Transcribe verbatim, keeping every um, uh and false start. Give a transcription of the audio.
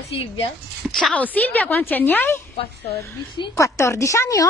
Silvia. Ciao Silvia, quanti anni hai? quattordici. quattordici anni.